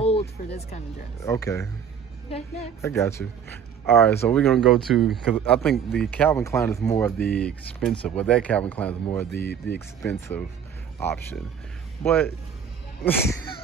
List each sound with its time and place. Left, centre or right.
0.0 s a sound: centre
0.5 s a woman's voice: centre
12.0 s a woman's voice: centre